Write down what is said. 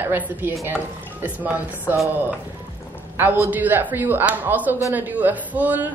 Recipe again this month, so I will do that for you. I'm also gonna do a full